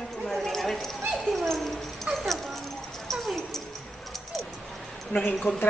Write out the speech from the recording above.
Tu madrina, vete. Vete, mami. Hasta mami. Nos encontramos.